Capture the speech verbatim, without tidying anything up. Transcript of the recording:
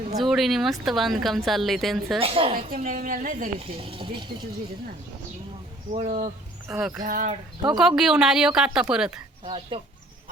जोडीने मस्त बांधकाम चाललंय त्यांचं. चिमण्या बिमण्याला नाही धरीत ते, देश त्याचीच घेतात ना ओळख. हो का? झाड. हो, खूप घेऊन आली हो का आता परत? हा, तो.